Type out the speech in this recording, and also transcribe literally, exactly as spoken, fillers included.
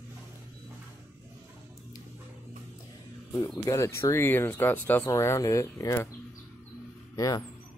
We, we got a tree and it's got stuff around it. Yeah. Yeah.